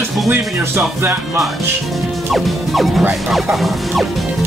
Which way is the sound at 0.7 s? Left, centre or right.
Right.